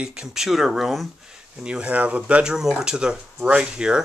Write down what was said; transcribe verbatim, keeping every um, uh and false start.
Computer room, and you have a bedroom over to the right here.